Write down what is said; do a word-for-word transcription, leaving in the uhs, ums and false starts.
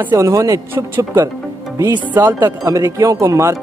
से उन्होंने छुप छुप कर बीस साल तक अमेरिकियों को मार।